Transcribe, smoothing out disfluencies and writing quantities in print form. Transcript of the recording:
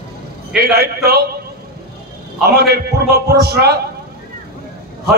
এই দায়িত্ব আমাদের পূর্বপুরুষরা।